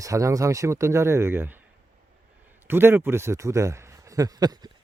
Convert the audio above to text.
산양삼 심었던 자리에요, 여기. 두 대를 뿌렸어요, 두 대.